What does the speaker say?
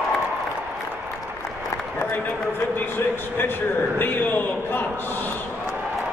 Wearing number 56, pitcher Neal Cotts.